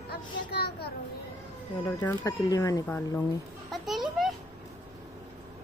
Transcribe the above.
अब क्या करोगे? गुलाब जामुन पतीली में निकाल लूँगी। पतीली में?